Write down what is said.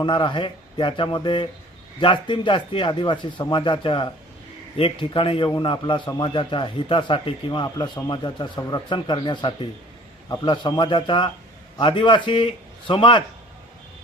होणार आहे. त्याच्यामध्ये जास्तीत जास्ती आदिवासी समाजाच्या एक ठिकाणी येऊन आपला समाजाच्या हितासाठी किंवा आपल्या समाजाचं संरक्षण करण्यासाठी, आपला समाजाचा आदिवासी समाज.